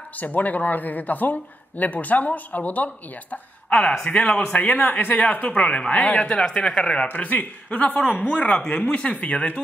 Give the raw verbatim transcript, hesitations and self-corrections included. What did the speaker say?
Se pone con una lucecita azul, le pulsamos al botón y ya está. Ahora, si tienes la bolsa llena, ese ya es tu problema, ¿eh? Ay. Ya te las tienes que arreglar. Pero sí, es una forma muy rápida y muy sencilla de tú.